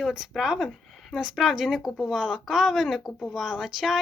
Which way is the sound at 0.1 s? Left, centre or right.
Centre.